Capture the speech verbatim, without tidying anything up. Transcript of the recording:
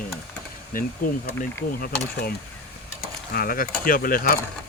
เน้นกุ้งครับเน้นกุ้งครับท่านผู้ชม อ่าแล้วก็เคี่ยวไปเลยครับ